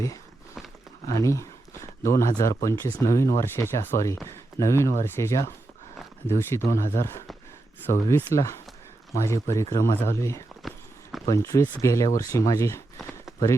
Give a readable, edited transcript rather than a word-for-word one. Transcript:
आणि 2025 नवीन वर्षाच्या, सॉरी, नवीन वर्षाच्या दिवशी 2026ला माझी परिक्रमा चालू आहे. 25 गेल्या वर्षी माझी.